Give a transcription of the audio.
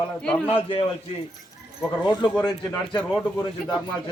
ధర్నాలు చేయవలసి, ఒక రోడ్ల గురించి, నడిచే రోడ్డు గురించి ధర్నాలు.